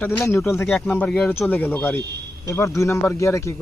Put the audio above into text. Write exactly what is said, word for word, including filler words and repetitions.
দিলেন, নিউট্রাল থেকে এক নাম্বার গিয়ারে চলে গেল গাড়ি। এবার দুই নাম্বার গিয়ারে কি?